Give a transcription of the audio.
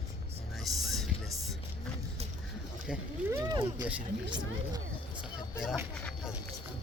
Nice place. Okay, Hampi Assyria. सफेद बेरा, Kazakhstan.